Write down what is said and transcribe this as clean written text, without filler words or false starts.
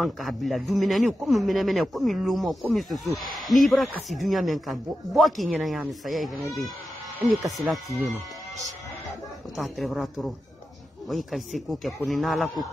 K'a bila duminɛni komi mɛnɛmɛnɛ, komi lomɔ, komi soso. N'i bara kasi duɲa mɛn ka bɔ k'i ɲɛna ɲaami saya ye fɛnɛ bɛ yen. An ye kasila tile ma o t'a tɛrɛbara tɔɔrɔ. Mɔgɔ ka se ko kɛ ko ni n'Ala ko.